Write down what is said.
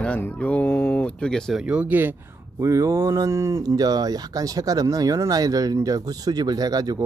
요쪽에서 여기 요는 이제 약간 색깔 없는 요런 아이를 이제 수집을 해가지고.